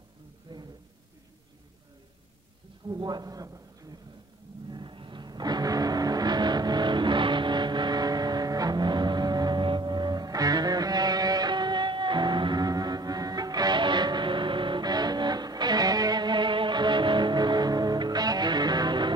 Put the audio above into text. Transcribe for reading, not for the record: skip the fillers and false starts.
It's called White Summer.